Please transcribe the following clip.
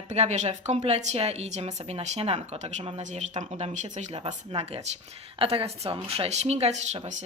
Prawie że w komplecie i idziemy sobie na śniadanko, także mam nadzieję, że tam uda mi się coś dla Was nagrać. A teraz co? Muszę śmigać, trzeba się